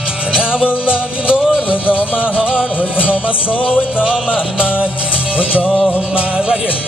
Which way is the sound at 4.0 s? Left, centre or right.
Right.